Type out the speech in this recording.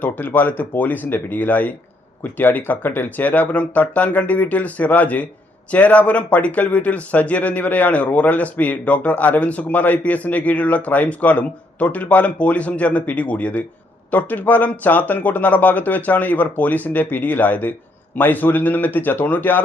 തൊട്ടിൽപ്പാലത്ത് പോലീസിന്റെ പിടിയിലായി. കുറ്റ്യാടി കക്കട്ടിൽ ചേരാപുരം തട്ടാൻകണ്ടി വീട്ടിൽ സിറാജ്, ചേരാപുരം പടിക്കൽ വീട്ടിൽ സജീർ എന്നിവരെയാണ് rural SP doctor Aravind Sukumar IPSന്റെ കീഴിലുള്ള ക്രൈം സ്ക്വാഡും തൊട്ടിൽപ്പാലം പോലീസും ചേർന്ന് പിടികൂടിയത്. തൊട്ടിൽപ്പാലം ചാത്തൻകോട്ട് നടഭാഗത്ത് വെച്ചാണ് ഇവർ പോലീസിന്റെ പിടിയിലായത്. മൈസൂരിൽ നിന്നും എത്തിച്ച 96.